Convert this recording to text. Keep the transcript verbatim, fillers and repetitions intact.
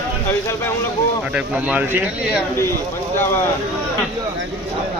આ ટાઈપનો માલ છે. પંચાવન.